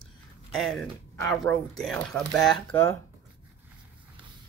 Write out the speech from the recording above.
And I wrote down Habakkuk.